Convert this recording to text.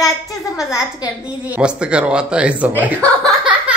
अच्छे से मसाज कर दीजिए। मस्त करवाता है सब।